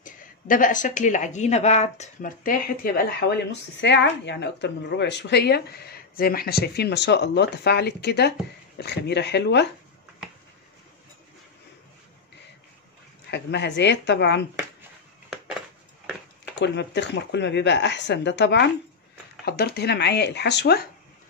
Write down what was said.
ده بقى شكل العجينة بعد ما ارتاحت، هي بقى لها حوالي نص ساعة، يعني أكتر من ربع شوية. زي ما إحنا شايفين ما شاء الله تفاعلت كده، الخميره حلوة، حجمها زاد طبعا، كل ما بتخمر كل ما بيبقى أحسن. ده طبعا حضرت هنا معايا الحشوه.